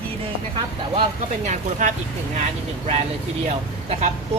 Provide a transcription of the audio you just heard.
ทีนึงนะครับ แต่ว่าก็เป็นงานคุณภาพอีกหนึ่งงานอีกหนึ่งแบรนด์เลยทีเดียวนะครับตัว